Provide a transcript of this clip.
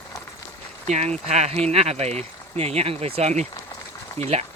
ย่างผ่าไฮ่นาไป เนี่ย ย่างไปซ่อมนี่ นี่ละ